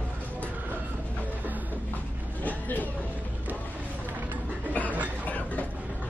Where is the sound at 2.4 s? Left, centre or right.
Left.